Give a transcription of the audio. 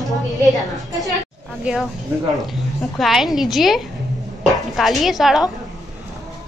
ले जाना। आ गया मुखाइन, लीजिए, निकालिए सारा।